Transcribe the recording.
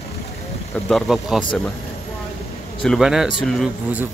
الضربة القاصمة. Si vous.